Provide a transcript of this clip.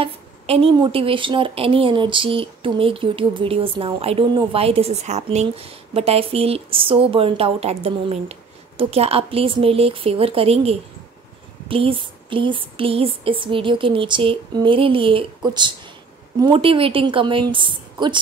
Any motivation or any energy to make YouTube videos now. I don't know why this is happening, but I feel so burnt out at the moment. तो क्या आप please मेरे लिए एक favour करेंगे? Please please please इस video के नीचे मेरे लिए कुछ मोटिवेटिंग कमेंट्स, कुछ।